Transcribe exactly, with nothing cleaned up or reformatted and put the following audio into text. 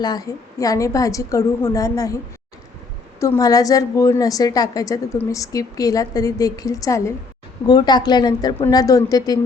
आहे, याने भाजी कडू होणार नाही. तुम्हाला जर गूळ नसेल टाकायचा तर तुम्ही स्किप केला तरी देखील चालेल. गूळ टाकल्यानंतर पुन्हा दोन ते तीन.